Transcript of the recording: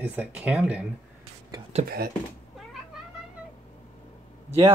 Is that Kamdyn got to pet. Yeah,